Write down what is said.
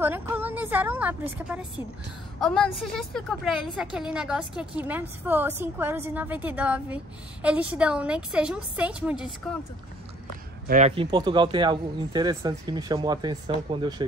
Foram e colonizaram lá, por isso que é parecido. Ô, mano, você já explicou pra eles aquele negócio que aqui, mesmo se for 5,99 €, eles te dão nem que seja um cêntimo de desconto? É, aqui em Portugal tem algo interessante que me chamou a atenção quando eu cheguei.